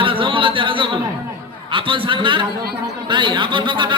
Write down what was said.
जमलं त्याला जमलं, आपण सांगणार नाही, आपण फक्त.